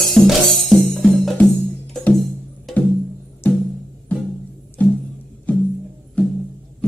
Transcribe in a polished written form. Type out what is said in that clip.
(no speech)